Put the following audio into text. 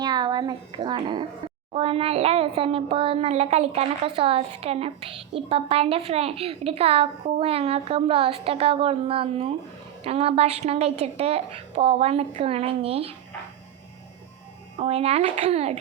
ആവാൻ നിൽക്കുകയാണ്. അപ്പോൾ നല്ല രസമാണ്. ഇപ്പോൾ നല്ല കളിക്കാനൊക്കെ സോഫ്റ്റാണ്. ഇപ്പപ്പാന്റെ ഒരു കാക്കു ഞങ്ങൾക്ക് ബ്രോസ്റ്റൊക്കെ കൊണ്ടു തന്നു. ഞങ്ങൾ ഭക്ഷണം കഴിച്ചിട്ട് പോവാൻ നിൽക്കുകയാണ്. ഇനി ഓനാളൊക്കെ.